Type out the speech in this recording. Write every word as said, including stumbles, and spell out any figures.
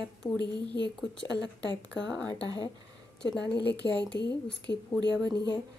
पूड़ी, ये कुछ अलग टाइप का आटा है जो नानी लेके आई थी, उसकी पूड़ियाँ बनी है।